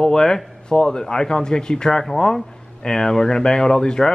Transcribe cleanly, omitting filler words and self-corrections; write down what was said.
Whole way. Follow the icon's gonna keep tracking along, and we're gonna bang out all these driveways.